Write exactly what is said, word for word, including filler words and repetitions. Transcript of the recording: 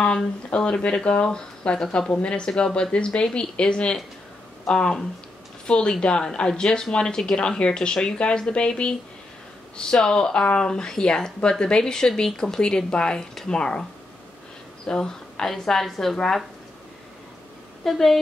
Um, a little bit ago, like a couple minutes ago, but this baby isn't um fully done. I just wanted to get on here to show you guys the baby. So um yeah, but the baby should be completed by tomorrow. So I decided to wrap the baby.